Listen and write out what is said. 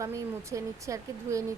আমি মুছে নিচ্ছি আর কি, ধুয়ে নিচ্ছি।